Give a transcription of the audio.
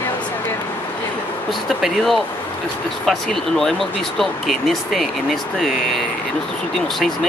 Pues este periodo es fácil, lo hemos visto que en estos últimos 6 meses.